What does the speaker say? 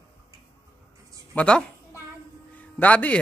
बताओ। दादी।